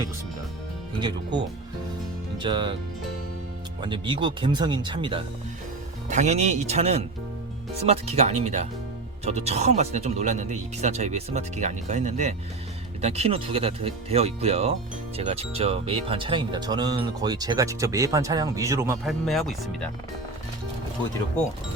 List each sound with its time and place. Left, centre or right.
0.9 s speech: centre
2.4 s speech: centre
3.8 s speech: centre
19.0 s speech: centre